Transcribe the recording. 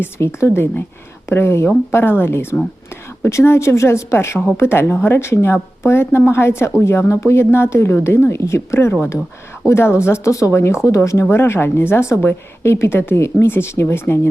Світ людини, прийом паралелізму. Починаючи вже з першого питального речення, поет намагається уявно поєднати людину й природу. Удало застосовані художньо-виражальні засоби, епітети місячні весняні.